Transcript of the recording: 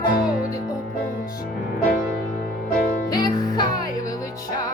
О Боже, нехай величає.